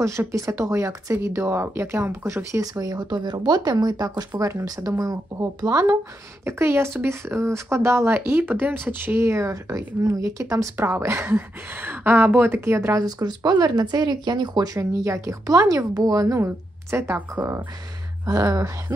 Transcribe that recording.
Отже, після того, як це відео, як я вам покажу всі свої готові роботи, ми також повернемося до мого плану, який я собі складала, і подивимося, чи, ну, які там справи. Бо такий одразу скажу спойлер, на цей рік я не хочу ніяких планів, бо, ну, це так.